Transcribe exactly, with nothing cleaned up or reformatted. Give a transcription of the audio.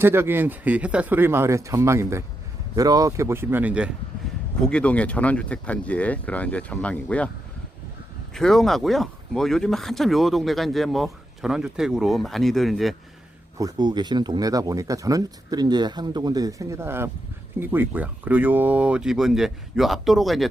전체적인 이 햇살 소리 마을의 전망입니다. 이렇게 보시면 이제 고기동의 전원주택 단지의 그런 이제 전망이고요. 조용하고요. 뭐 요즘에 한참 요 동네가 이제 뭐 전원주택으로 많이들 이제 보고 계시는 동네다 보니까 전원주택들이 이제 한두 군데 생기다 생기고 있고요. 그리고 요 집은 이제 요 앞도로가 이제.